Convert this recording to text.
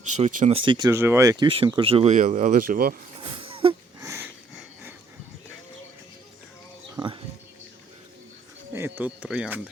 Швидше настільки жива, як Ющенко живий, але жива. І тут троянди.